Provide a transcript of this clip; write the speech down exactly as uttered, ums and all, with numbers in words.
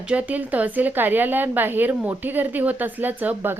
राज्यातील तहसील कार्यालयांबाहेर मोठी गर्दी होत असल्याचं बघायला.